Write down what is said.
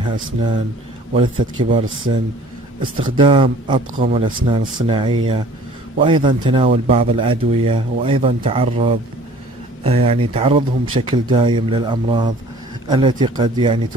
أسنان ولثة كبار السن، استخدام أطقم الأسنان الصناعية، وأيضا تناول بعض الأدوية، وأيضا تعرضهم بشكل دايم للأمراض التي قد يعني.